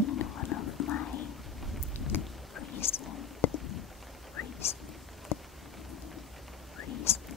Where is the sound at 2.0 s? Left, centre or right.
Left.